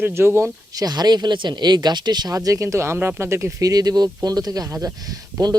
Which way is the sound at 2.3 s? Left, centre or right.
Right.